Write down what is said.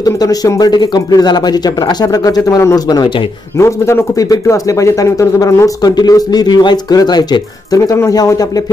मित्रांनो 100% कंप्लीट झाला पाहिजे चॅप्टर. अशा प्रकारचे तुम्हाला नोट्स बनवायचे आहेत. नोट्स मित्रांनो खूप इफेक्टिव्ह असले पाहिजेत आणि मित्रांनो तुम्हाला notes continuously revise करत राहायचे आहेत. तर मित्रांनो, ह्या होत्या आपल्या.